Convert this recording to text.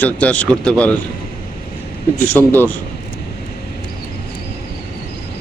শাক চাষ করতে পারেন, কি সুন্দর।